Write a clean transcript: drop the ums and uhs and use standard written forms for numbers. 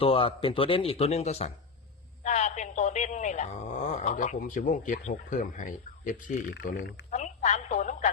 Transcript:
เป็นตัวเด่นอีกตัวหนึ่งตัวสั่น เป็นตัวเด่นนี่แหละ อ๋อ เอาเดี๋ยวผมสิวง 76 เพิ่มให้เอฟซีอีกตัวหนึ่ง มันมีสามตัวนำกัน